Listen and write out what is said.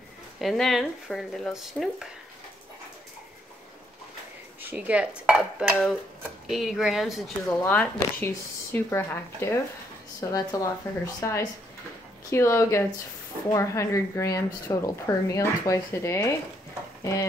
And then for little Snoop, she gets about 80 grams, which is a lot, but she's super active, so that's a lot for her size. Kilo gets 400 grams total per meal twice a day. And